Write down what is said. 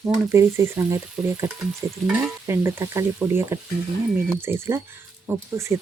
3 பெரிய சைஸ் வெங்காயத்தை பொடியாக கட் பண்ணி சேர்த்துக்கோங்க. 2 தக்காளி பொடியாக கட் பண்ணிக்கோங்க மீடியம் சைஸில். உப்பு சேர்த்து.